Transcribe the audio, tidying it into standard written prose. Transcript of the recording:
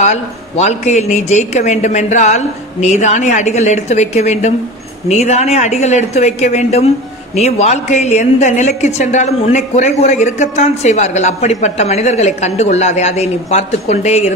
வாழ்க்கையில் நீ ஜெயிக்க வேண்டும் என்றால் நீதானே அடிகள் எடுத்து வைக்க வேண்டும், நீதானே அடிகள் எடுத்து வைக்க வேண்டும். நீ வாழ்க்கையில் எந்த நிலைக்கு சென்றாலும் உன்னை குறை கூற இருக்கத்தான் செய்வார்கள். அப்படிப்பட்ட மனிதர்களை கண்டுகொள்ளாதே. அதை நீ பார்த்து கொண்டே.